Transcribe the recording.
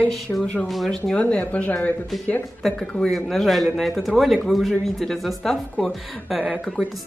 Еще уже увлажненный, обожаю этот эффект. Так как вы нажали на этот ролик, вы уже видели заставку какой-то.